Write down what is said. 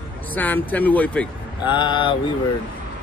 Sam, tell me what you think. We were.